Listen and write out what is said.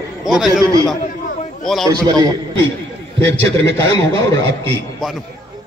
बहुत अच्छा मिला, ऑल आउट मिलता हुआ। फिर क्षेत्र में कायम होगा और आपकी। बानू।